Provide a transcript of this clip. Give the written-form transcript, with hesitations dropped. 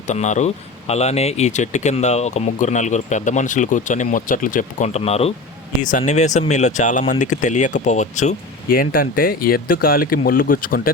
అలానే ఈ చెట్టు కింద ఒక ముగ్గురు నలుగురు పెద్ద మనుషులు కూర్చొని ముచ్చట్లు చెప్పుకుంటున్నారు. ఈ సన్నివేశం మీలో చాలా మందికి తెలియకపోవచ్చు. ఏంటంటే ఎద్దు కాలికి ముళ్ళు గుచ్చుకుంటే.